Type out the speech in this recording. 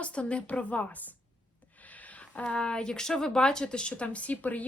Просто не про вас. Якщо ви бачите, що там всі переїхали,